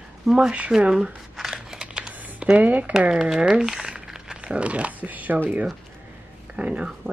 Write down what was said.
Mushroom stickers. So just to show you kind of what